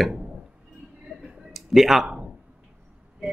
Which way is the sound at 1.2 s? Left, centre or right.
Centre.